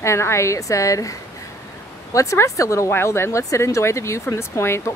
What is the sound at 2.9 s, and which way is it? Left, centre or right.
Speech, left.